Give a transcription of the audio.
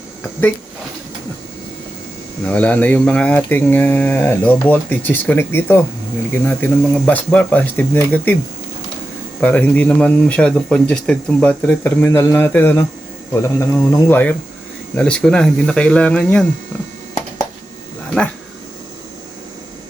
Update. Nawala na yung mga ating low voltage disconnect dito. Nilagyan natin ng mga bus bar, positive, negative. Para hindi naman masyadong congested itong battery terminal natin, ano. Walang nang wire. Inalis ko na, hindi na kailangan yan. Wala na.